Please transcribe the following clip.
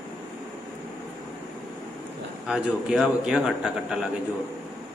આ જો કેવા કેવા હટ્ટા કટ્ટા લાગે જો.